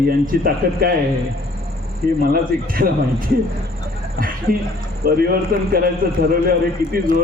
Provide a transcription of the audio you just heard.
यांची ताकद काय आहे हे मलाच एकट्याला माहिती आहे. आणि परिवर्तन करायचं ठरवल्यावर हे किती जोर.